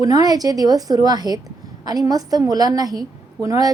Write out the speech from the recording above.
उन्हाळ्याचे दिवस सुरू आहेत आणि मस्त मुलांनाही उन्हाळ्याच्या.